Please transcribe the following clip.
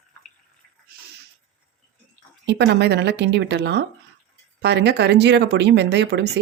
இப்போ நம்ம இதை நல்லா கிண்டி விட்டுடலாம். பாருங்கள், கருஞ்சீரக பொடியும் வெந்தய பொடியும்.